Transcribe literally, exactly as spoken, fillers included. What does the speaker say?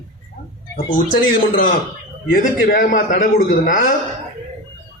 அப்போ உச்சநீதிமன்றம் எதுக்கு வேகமா தடை கொடுக்குதுன்னா?